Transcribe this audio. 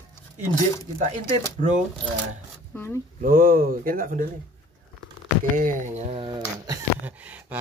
Indik kita intip, bro. Nah. Ini. Loh, kene tak gondeli. Oke, ya.